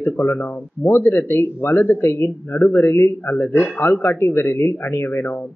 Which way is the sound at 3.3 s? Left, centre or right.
Left.